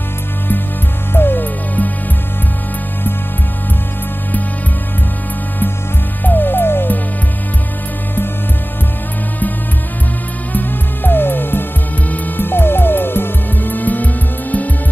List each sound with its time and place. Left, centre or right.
1.1 s music: left
6.2 s music: left
10.5 s music: left